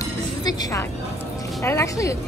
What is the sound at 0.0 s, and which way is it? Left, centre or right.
Music, centre.